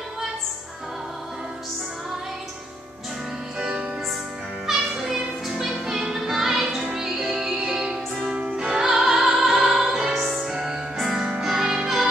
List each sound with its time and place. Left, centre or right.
3.5 s music: centre
4.6 s music: centre